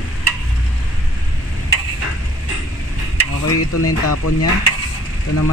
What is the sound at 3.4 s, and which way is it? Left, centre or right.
Speech, left.